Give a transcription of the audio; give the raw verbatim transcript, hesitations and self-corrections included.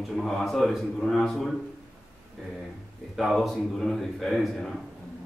Mucho más avanzado, el cinturón azul eh, está a dos cinturones de diferencia, ¿no?